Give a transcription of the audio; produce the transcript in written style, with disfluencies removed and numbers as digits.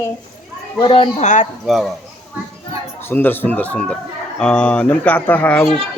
वरण भात. वा वा, सुंदर सुंदर सुंदर. नेमका आता हा.